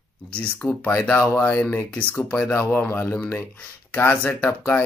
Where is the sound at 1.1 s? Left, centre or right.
Left.